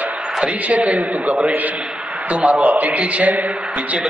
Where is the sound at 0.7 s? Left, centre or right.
Right.